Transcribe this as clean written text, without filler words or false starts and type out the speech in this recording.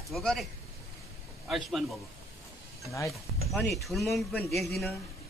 हो गरे। आयुष्मान भव। अनि ठुलमम्मी पनि देख्दिनँ।